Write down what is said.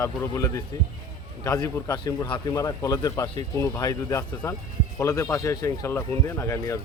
তারপরে বলে দিচ্ছি, গাজীপুর কাশিমপুর হাতিমারা কলেজের পাশে কোনো ভাই যদি আসতে চান, কলেজের পাশে এসে ইনশাল্লাহ ফোন দিয়ে আগায় নিয়ে আসবো।